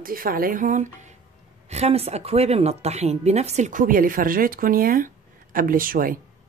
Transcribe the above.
ضيف عليهم 5 أكواب من الطحين بنفس الكوب يلي فرجيتكم إياه قبل شوي.